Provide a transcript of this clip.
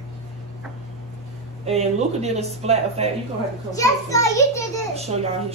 And Luca did a splat effect. You're gonna have to come closer. Jessica, you did it. Show y'all his.